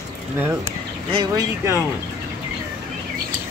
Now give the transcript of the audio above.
No. Hey, where you going?